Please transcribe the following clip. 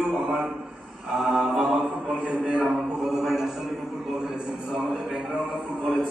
আমার বাবা ফুটবল খেলতেন, আমার ফুফাতো ভাই ন্যাশনাল লিগে ফুটবল খেলেছেন। তো আমাদের ব্যাকগ্রাউন্ডটা ফুটবলের।